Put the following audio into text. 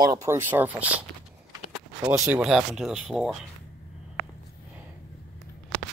Waterproof surface. So let's see what happened to this floor.